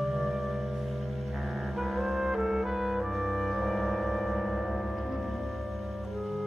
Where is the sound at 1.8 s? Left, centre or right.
Centre.